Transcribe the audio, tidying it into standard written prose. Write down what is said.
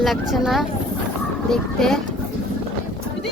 লাগছে না দেখতে।